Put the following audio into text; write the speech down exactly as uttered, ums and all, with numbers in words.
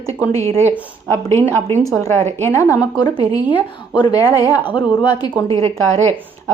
கொண்டு இரு அப்படின்னு அப்படின்னு சொல்கிறாரு. ஏன்னா நமக்கு ஒரு பெரிய ஒரு வேலையை அவர் உருவாக்கி கொண்டு இருக்காரு.